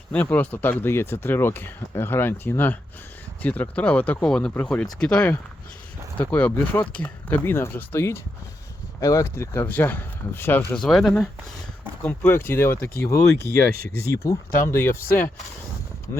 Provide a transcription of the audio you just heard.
Не просто так дається 3 роки гарантії на ці трактора. Отако вони приходять з Китаю. В такої облішотки. Кабіна вже стоїть, електрика вся вже зведена. В комплекті йде отакий великий ящик зіпу, там, де є все.